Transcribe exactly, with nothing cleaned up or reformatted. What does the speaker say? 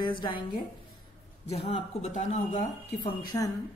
Based आएंगे, जहां आपको बताना होगा कि फंक्शन।